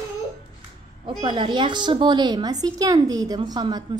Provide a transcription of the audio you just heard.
Opalar yaxshi bola emas ekan, deydi Muhammad.